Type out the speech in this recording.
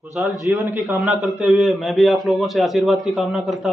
खुशहाल जीवन की कामना करते हुए मैं भी आप लोगों से आशीर्वाद की कामना करता।